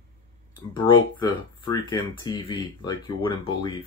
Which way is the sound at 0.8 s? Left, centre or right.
Centre.